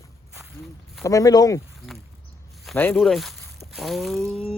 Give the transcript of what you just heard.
ทำไมไม่ลง ไหนดูเลย